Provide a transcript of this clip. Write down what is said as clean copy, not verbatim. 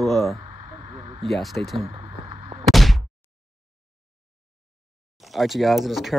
You guys stay tuned. All right, you guys, it is currently